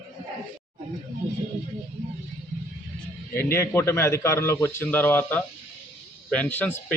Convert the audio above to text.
NDA కూటమి అధికారంలోకి వచ్చిన తర్వాత పెన్షన్స్.